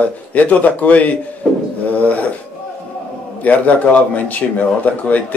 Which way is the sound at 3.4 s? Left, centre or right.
Left.